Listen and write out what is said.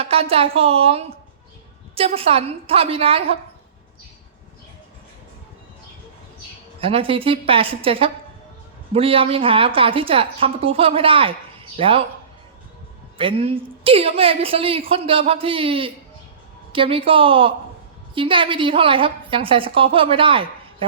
การจ่ายของ เจฟสันทาบีนายครับ และนาทีที่ 87 ครับ บุรีรัมย์ยังหาโอกาสที่จะทำประตูเพิ่มให้ได้ แล้ว เป็นกิโยเม่บิสลีคนเดิมครับที่ เกมนี้ก็ ยิงได้ไม่ดีเท่าไหร่ครับ ยังใส่สกอร์เพิ่มไม่ได้แต่